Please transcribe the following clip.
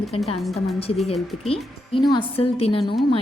ఎందుకంటే అంత మంచిది హెల్త్కి. నేను అస్సలు తినను. మా